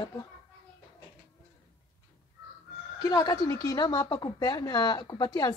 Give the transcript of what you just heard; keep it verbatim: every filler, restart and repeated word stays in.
Hapo. Kila wakati nikiinama hapa kupeana kupatia.